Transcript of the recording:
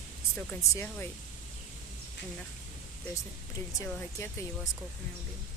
С той консервой умер. То есть прилетела ракета, его осколками убила.